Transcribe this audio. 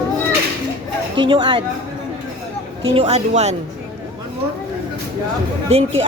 Can you add? Can you add one? Then.